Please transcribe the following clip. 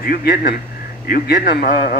You getting them. You getting them.